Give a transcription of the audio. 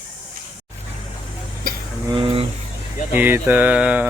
आणि हे इथं.